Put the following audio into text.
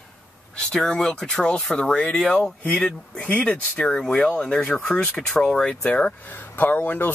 Steering wheel controls for the radio, heated steering wheel, and there's your cruise control right there. Power windows.